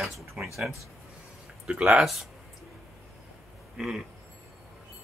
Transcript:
Or 20 cents. The glass.